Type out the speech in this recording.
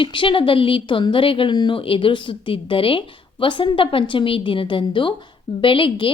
ಶಿಕ್ಷಣದಲ್ಲಿ ತೊಂದರೆಗಳನ್ನು ಎದುರಿಸುತ್ತಿದ್ದರೆ ವಸಂತ ಪಂಚಮಿ ದಿನದಂದು ಬೆಳಗ್ಗೆ.